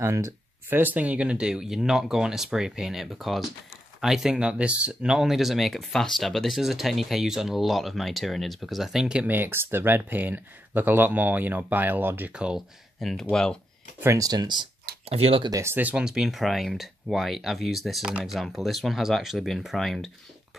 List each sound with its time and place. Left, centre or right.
0.0 s speech: right
0.7 s speech: right; by 9.2 s centre
9.2 s speech: right
12.3 s speech: centre
12.5 s speech: centre
14.2 s speech: right
15.6 s speech: right
16.0 s speech: centre